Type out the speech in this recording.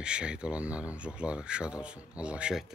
Şəhid olanların ruhları şad olsun. Allah şəhidlər.